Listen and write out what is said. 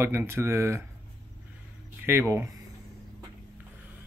Plugged into the cable.